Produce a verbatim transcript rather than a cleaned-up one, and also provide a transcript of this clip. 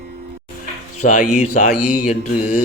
சாயி சாயி என்று.